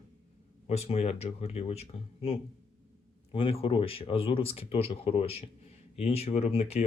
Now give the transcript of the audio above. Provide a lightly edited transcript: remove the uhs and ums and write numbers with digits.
Ось моя джиголівочка. Ну, вони хороші, азуровські теж хороші. І інші виробники.